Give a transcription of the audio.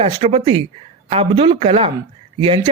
राष्ट्रपती अब्दुल कलाम यांच्या.